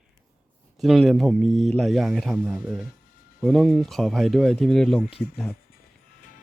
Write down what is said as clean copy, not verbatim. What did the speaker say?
ที่โรงเรียนผมมีหลายอย่างให้ทำนะครับ ผมต้องขออภัยด้วยที่ไม่ได้ลงคลิปนะครับ